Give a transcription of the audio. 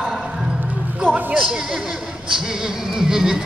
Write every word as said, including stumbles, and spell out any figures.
꽃이 집니다.